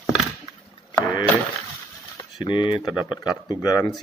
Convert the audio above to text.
Oke, sini terdapat kartu garansi.